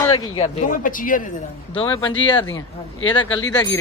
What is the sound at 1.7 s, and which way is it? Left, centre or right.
Speech, centre.